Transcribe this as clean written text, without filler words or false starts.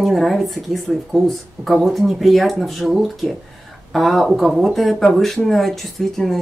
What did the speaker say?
Не нравится кислый вкус, у кого-то неприятно в желудке, а у кого-то повышенная чувствительность.